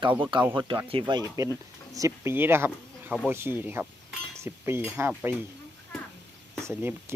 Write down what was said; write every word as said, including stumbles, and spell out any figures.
เก่าบ่เก่าเขาจอดที่ไว้เป็นสิบปีนะครับ เขาบ่ขี่นี่ครับสิบปีห้าปี สนิม